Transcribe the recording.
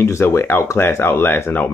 Angels that would outclass, outlast, and out.